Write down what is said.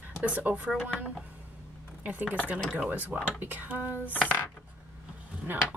This Ofra one, I think is gonna go as well because, no.